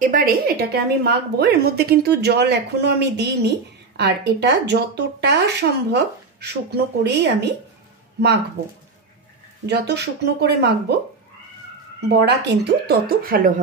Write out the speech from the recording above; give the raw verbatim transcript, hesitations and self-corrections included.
এবারে এটাকে আমি মাখবো। এর মধ্যে কিন্তু জল এখনও আমি দিইনি, আর এটা যতটা সম্ভব শুকনো করেই আমি মাখবো। যত শুকনো করে মাখবো বড়া কিন্তু তত ভালো হবে।